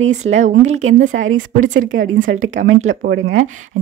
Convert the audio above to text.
சாரீஸில் உங்களுக்கு எந்த சாரீஸ் பிடிச்சிருக்கு அப்படின்னு சொல்லிட்டு கமெண்ட்டில் போடுங்க.